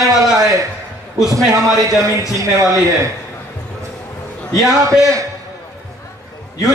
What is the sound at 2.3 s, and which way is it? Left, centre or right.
Speech, right.